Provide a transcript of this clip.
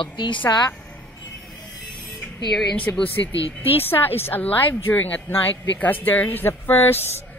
Tisa here in Cebu City. Tisa is alive during at night because there's the first